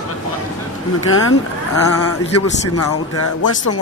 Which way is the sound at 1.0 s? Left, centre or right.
Left.